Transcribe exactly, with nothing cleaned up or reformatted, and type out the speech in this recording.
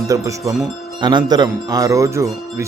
మంత్రపుష్పము. అనంతరం ఆ రోజు.